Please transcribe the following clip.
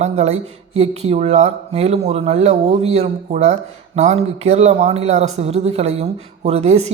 படங்களை இயக்கியுள்ளார். மேலும் ஒரு நல்ல ஓவியரும் கூட. 4 கேரள மாநில அரசு விருதுகளையும் ஒரு தேசிய.